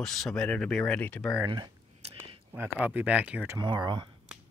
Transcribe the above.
So that it'll be ready to burn. I'll be back here tomorrow.